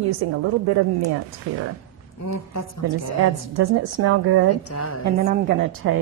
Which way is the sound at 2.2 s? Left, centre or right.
Left.